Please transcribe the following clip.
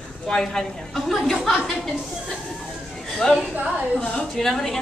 Why are you hiding him? Oh my god. Hello? You guys. Hello? Do you know how to